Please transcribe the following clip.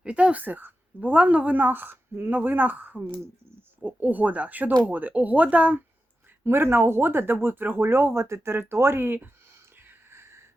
Вітаю всіх! Була в новинах угода щодо угоди. Угода, мирна угода, де будуть врегульовувати території.